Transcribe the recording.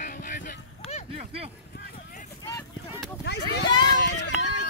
Nice.